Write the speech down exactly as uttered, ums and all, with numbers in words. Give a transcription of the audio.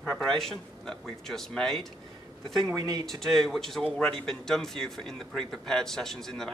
Preparation that we've just made. The thing we need to do, which has already been done for you for in the pre-prepared sessions in the